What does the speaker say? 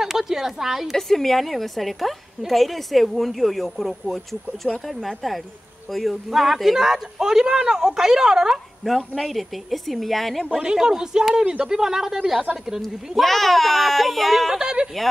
Ngochiera sai. Esimu yane egosareka, nkaira ase ebundi oyo okorokwa Ochuko, Chwakali matari, oyo Gaki nacha, oria bono okaira ororo. No nairete esimi yane Oria mbwatete. Nkorusia are ebinto pi bono agotebi yasarekeranire pi. Nkwane gocha gaki oria ngotebi.